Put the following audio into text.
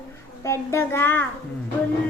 పెద్దగా.